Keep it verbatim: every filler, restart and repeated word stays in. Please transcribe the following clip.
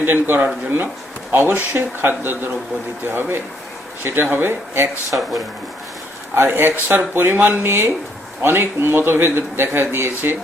Maintain করার জন্য অবশ্যই খাদ্যদ্রব্য দিতে হবে, সেটা হবে একসা পরিমাণ। আর একসার পরিমাণ নিয়ে অনেক মতভেদ দেখা দিয়েছে।